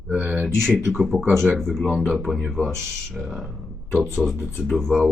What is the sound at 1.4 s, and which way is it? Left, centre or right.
Speech, centre.